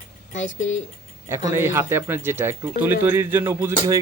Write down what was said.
Size করে। এখন এই হাতে আপনার যেটা একটু তুলি তৈরির জন্য উপযোগী হয়ে।